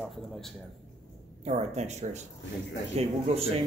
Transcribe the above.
Out for the next game. All right, thanks, Trace. Okay, we'll go same.